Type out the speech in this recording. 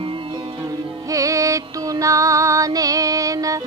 हेतुनानेन।